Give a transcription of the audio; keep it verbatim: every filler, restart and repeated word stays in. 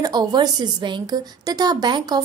Overseas bank तथा bank of.